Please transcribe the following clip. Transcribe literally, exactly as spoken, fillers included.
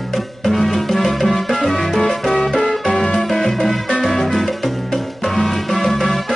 (no speech)